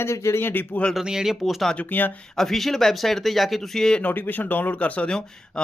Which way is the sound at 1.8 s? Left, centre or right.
Left.